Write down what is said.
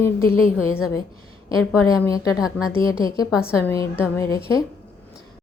দিলেই হয়ে যাবে। এরপরে আমি একটা ঢাকনা দিয়ে ঢেকে 5-6 মিনিট দমে রেখে।